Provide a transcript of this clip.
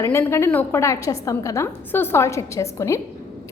ఎందుకంటే నూక కూడా యాడ్ చేస్తాం కదా. So salt check చేసుకుని.